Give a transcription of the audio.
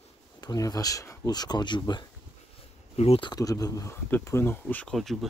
Ponieważ uszkodziłby lód, który by płynął, uszkodziłby.